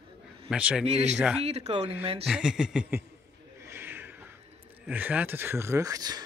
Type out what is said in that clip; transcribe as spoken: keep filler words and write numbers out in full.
Met zijn Hier is de ega. Vierde koning, mensen. Er gaat het gerucht.